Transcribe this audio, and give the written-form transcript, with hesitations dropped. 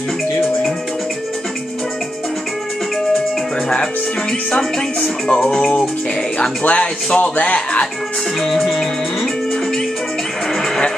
You doing? Perhaps doing something okay, I'm glad I saw that.